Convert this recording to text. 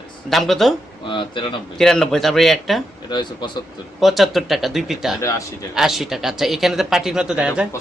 দাম কত? 93। 93। তারপরে এই একটা? এটা হচ্ছে 75। 75 টাকা দুই পিতা। এটা 80 টাকা। 80 টাকা। আচ্ছা, এখানে তো পাটির মতো দেখা যায়।